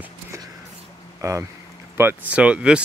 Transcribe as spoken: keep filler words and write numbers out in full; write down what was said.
Um, but so this.